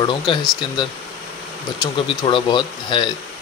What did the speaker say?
बड़ों का है इसके अंदर, बच्चों का भी थोड़ा बहुत है।